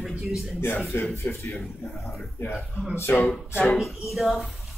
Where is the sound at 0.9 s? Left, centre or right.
Left.